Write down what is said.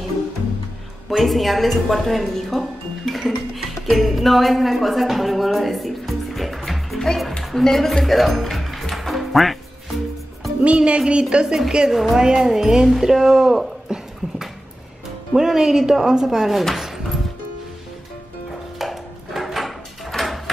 Voy a enseñarles el cuarto de mi hijo, que no es gran cosa, como le vuelvo a decir. Así que, ay, mi negro se quedó. Mi negrito se quedó ahí adentro. Bueno, negrito, vamos a apagar la luz.